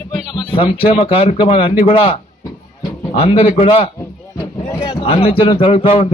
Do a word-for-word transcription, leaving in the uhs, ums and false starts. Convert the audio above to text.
సంక్షేమ కార్యక్రమాలు అన్ని కూడా అందరికి కూడా అందించడం జరుగుతూ ఉంది.